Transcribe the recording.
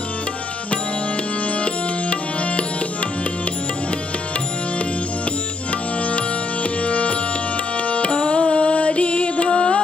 (no speech)